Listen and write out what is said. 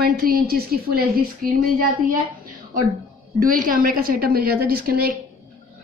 3 inches की full HD screen मिल जाती है और डुअल कैमरे का सेटअप मिल जाता है, जिसके अंदर एक।